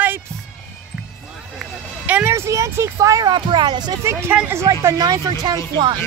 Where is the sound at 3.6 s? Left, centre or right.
Right.